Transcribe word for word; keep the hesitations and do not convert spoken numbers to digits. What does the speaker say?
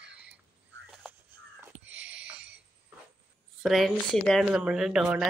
Friends, ഇതാണ് നമ്മുടെ Donna.